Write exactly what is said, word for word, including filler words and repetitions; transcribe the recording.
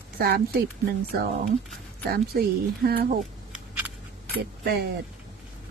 สามสิบหนึ่งสองสามสี่ห้าหก เจ็ดแปด